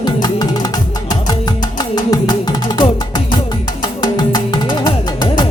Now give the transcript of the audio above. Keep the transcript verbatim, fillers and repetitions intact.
അഭയം നൽകുകില്ലേ കൊട്ടിയൂരിൽ ശങ്കരനെ. ഹര ഹര.